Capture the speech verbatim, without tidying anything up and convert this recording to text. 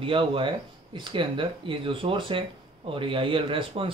दिया हुआ है, इसके अंदर ये जो सोर्स है और ये I L response.